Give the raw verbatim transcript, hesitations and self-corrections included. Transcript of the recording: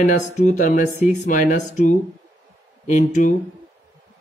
Minus two, তার মানে six minus two into.